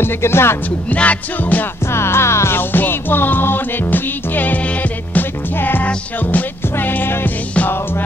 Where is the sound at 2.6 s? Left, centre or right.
Left.